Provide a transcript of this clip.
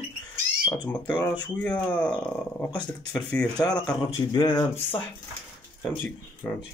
هانتوما الطيور شوية مابقاش داك التفرفير، حتى راه قربتي بها بصح، فهمتي.